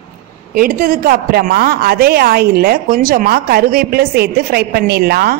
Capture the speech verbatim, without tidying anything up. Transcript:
எடுத்ததுக்கு அப்புறமா அதே ஆயிலில் கொஞ்சமாக கருவேப்பிலை சேர்த்து ஃப்ரை பண்ணிடலாம்.